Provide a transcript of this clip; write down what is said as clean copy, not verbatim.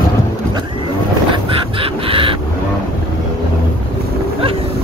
(no speech)